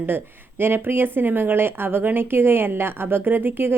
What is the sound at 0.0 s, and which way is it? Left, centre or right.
Speech, right.